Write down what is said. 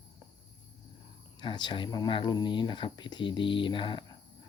น่าใช้มากๆรุ่นนี้นะครับ พิธีดีนะฮะ